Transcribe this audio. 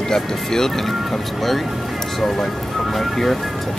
Depth of field and it becomes blurry. So like from right here to